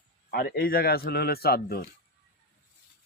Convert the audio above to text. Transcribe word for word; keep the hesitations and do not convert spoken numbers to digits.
আর এই জায়গায় আসলে হলো চাদর।